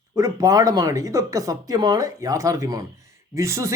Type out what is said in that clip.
ഒരു പാഠമാണ്. ഇതൊക്കെ സത്യമാണ്, യാഥാർത്ഥ്യമാണ്.